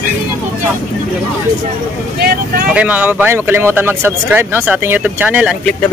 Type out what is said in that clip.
Okay mga kababayan, huwag kalimutan mag-subscribe, no, sa ating YouTube channel and click the